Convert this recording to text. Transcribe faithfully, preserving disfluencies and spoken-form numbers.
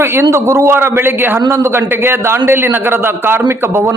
ಇಂದು ಗುರುವಾರ ಬೆಳಿಗ್ಗೆ ಹನ್ನೊಂದು ಗಂಟೆಗೆ ದಾಂಡೇಲಿ ನಗರದ ಕಾರ್ಮಿಕ ಭವನ.